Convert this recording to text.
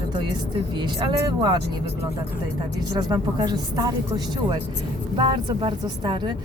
To jest wieś, ale ładnie wygląda tutaj ta wieś. Zaraz Wam pokażę stary kościółek. Bardzo, bardzo stary.